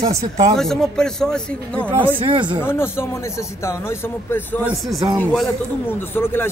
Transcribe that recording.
Necessitados. Nós somos pessoas igual. Não, nós não somos necessitados, nós somos pessoas igual a todo mundo, só que a